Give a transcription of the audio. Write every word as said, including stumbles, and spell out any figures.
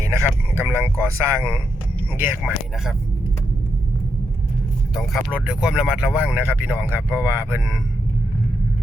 นะครับกำลังก่อสร้าง แยกใหม่นะครับ ต้องขับรถด้วยความระมัดระวังนะครับ พี่น้องครับ เพราะว่าเพิ่น